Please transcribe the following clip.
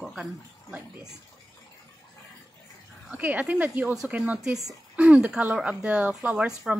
Bongkokkan like this. Okay, I think that you also can notice the color of the flowers from